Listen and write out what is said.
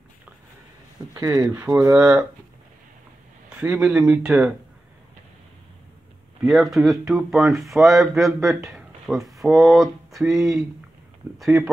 Okay, for a 3 millimeter we have to use 2.5 drill bit. For 4, 3, 3.